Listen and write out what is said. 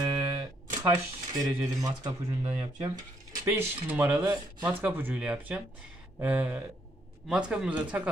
Kaç dereceli matkap ucundan yapacağım? 5 numaralı matkap ucuyla yapacağım. Matkabımıza takalım.